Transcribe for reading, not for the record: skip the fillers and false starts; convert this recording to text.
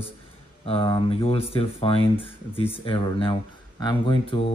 You will still find this error. Now I'm going to